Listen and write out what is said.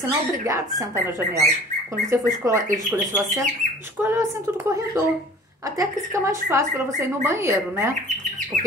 Você não é obrigado a sentar na janela. Quando você for escolher seu assento, escolha o assento do corredor. Até que fica mais fácil para você ir no banheiro, né? Porque